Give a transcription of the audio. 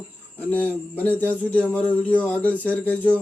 અને બને ત્યાં સુધી અમારો વિડીયો આગળ શેર કરજો.